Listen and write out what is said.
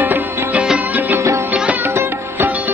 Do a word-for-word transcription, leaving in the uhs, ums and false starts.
(no speech)